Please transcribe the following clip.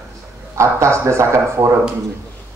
Atas desakan forum ini.